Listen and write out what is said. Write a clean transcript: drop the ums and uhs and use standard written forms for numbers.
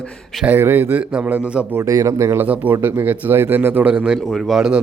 Share ചെയ്ത് നമ്മളൊന്ന് support ചെയ്യണം. നിങ്ങളുടെ സപ്പോർട്ട് മികച്ചതായി തന്നെ തുടരുന്നതിൽ ഒരുപാട് നന്ദി.